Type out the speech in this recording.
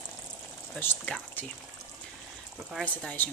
Është gati. Përpara se ta heqim.